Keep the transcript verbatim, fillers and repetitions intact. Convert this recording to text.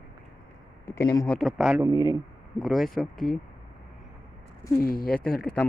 Aquí tenemos otro palo, miren, grueso aquí. Y este es el que estamos.